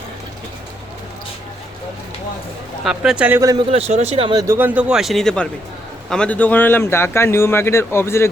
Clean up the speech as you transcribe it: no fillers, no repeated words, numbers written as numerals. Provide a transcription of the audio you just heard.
আপনারা চাইলে এগুলো সরাসরি আমাদের দোকান থেকেও এসে নিতে পারবেন। আমাদের দোকান হলাম ঢাকা নিউ মার্কেটের অপোজিটে।